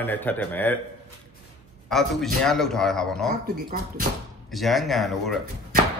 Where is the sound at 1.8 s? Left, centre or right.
Centre.